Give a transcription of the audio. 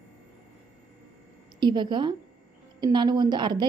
ಇವಾಗ ನಾನು ಒಂದು ಅರ್ಧ.